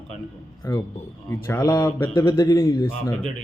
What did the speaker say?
అబ్బో, ఇది చాలా పెద్ద పెద్ద డీలింగ్ చేస్తున్నారు. పెద్ద.